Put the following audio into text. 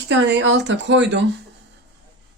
İki taneyi alta koydum.